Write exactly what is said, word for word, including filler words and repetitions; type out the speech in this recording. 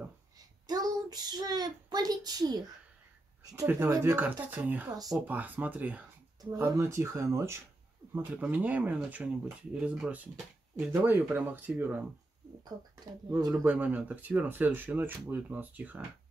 Ты лучше полечи их. Теперь давай две карты тени. Опа, смотри. Одна тихая ночь. Смотри, поменяем ее на что-нибудь или сбросим? Или давай ее прямо активируем. Как это? Ну, в любой момент активируем. Следующая ночь будет у нас тихая.